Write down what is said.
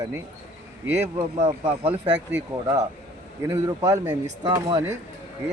కానీ ఏ పలు ఫ్యాక్టరీ కూడా 8 రూపాయలు మేము ఇస్తాము అని.